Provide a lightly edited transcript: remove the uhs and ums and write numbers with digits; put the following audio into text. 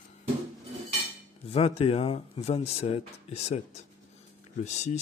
21, 27 et 7. Le 6.